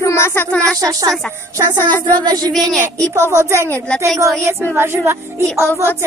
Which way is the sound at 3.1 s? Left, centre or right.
Right.